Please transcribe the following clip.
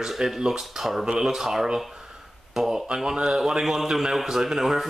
It looks terrible, it looks horrible. But what I'm gonna do now, because I've been out here for